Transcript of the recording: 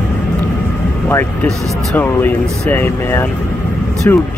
Like, this is totally insane, man. Two